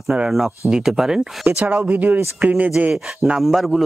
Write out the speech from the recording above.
আপনারা নক দিতে পারেন। এছাড়াও ভিডিওর স্ক্রিনে যে নাম্বারগুলো